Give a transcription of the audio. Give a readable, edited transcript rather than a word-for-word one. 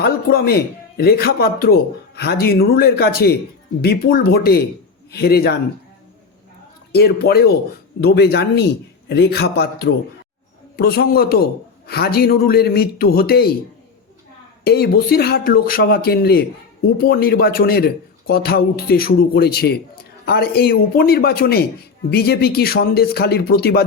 কালক্রমে রেখা পাত্র হাজি নুরুলের কাছে বিপুল ভোটে হেরে যান। এরপরেও দবে যাননি রেখা পাত্র। প্রসঙ্গত, হাজি নুরুলের মৃত্যু হতেই এই বসিরহাট লোকসভা কেন্দ্রে উপনির্বাচনের কথা উঠতে শুরু করেছে। আর এই উপনির্বাচনে বিজেপি কি সন্দেশখালির প্রতিবাদ?